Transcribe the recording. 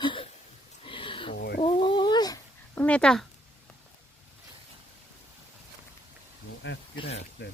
Oj. โอ้ยตรงนี้จ้ะ No, ät gräs.